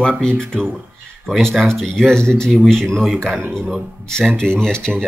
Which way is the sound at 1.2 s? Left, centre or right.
Centre.